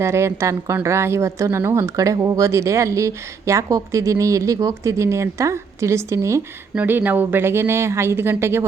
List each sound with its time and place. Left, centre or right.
0.0 s a woman's voice: right
2.4 s a woman's voice: right
6.7 s a woman's voice: right